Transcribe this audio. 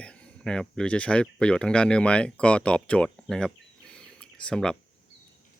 นะครับหรือจะใช้ประโยชน์ทางด้านเนื้อไม้ก็ตอบโจทย์นะครับ สำหรับ